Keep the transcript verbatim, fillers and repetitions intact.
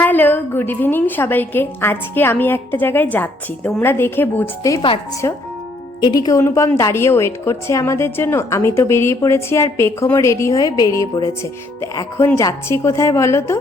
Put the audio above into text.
Hello, good evening সবাইকে। আজকে আমি একটা জায়গায় যাচ্ছি, তোমরা দেখে বুঝতেই পারছো। এদিকে অনুপম দাঁড়িয়ে ওয়েট করছে আমাদের জন্য। আমি তো বেরিয়ে পড়েছি আর পেখমও রেডি হয়ে বেরিয়ে পড়েছে। তো এখন যাচ্ছি কোথায় বলো তো?